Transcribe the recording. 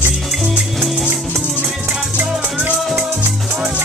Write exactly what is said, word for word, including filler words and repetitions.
Tú no estás solo, no.